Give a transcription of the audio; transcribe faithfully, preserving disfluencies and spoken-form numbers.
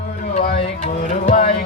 Waheguru Waheguru.